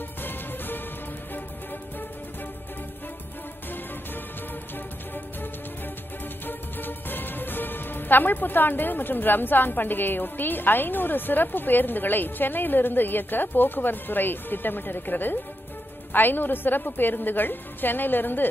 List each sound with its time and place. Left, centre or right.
0.2 s music: left
6.4 s speech: left